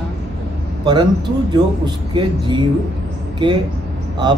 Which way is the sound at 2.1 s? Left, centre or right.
Centre.